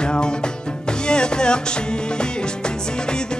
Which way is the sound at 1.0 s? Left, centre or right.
Left.